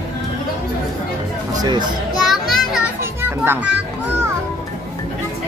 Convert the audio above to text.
Sosis. Jangan sosisnya Kentang. Buat aku.